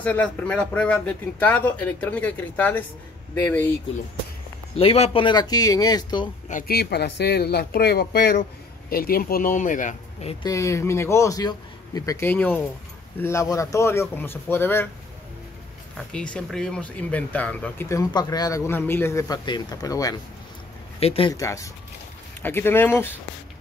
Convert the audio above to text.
Hacer las primeras pruebas de tintado, electrónica y cristales de vehículo. Lo iba a poner aquí en esto, aquí para hacer las pruebas, pero el tiempo no me da. Este es mi negocio, mi pequeño laboratorio, como se puede ver. Aquí siempre vivimos inventando. Aquí tenemos para crear algunas miles de patentes, pero bueno, este es el caso. Aquí tenemos